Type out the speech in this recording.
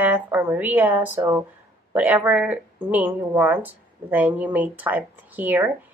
or Maria. So whatever name you want, then you may type here.